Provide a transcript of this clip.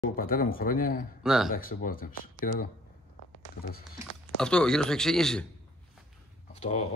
Πατέρα μου χρόνια. Ναι. Εντάξει, δεν μπορώ να την. Κοίτα εδώ. Κατάσταση. Αυτό γύρω στο έχει ξεκινήσει. Αυτό.